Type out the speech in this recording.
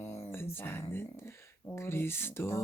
은사는 그리스도.